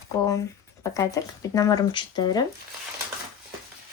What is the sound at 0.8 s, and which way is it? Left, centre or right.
Speech, centre.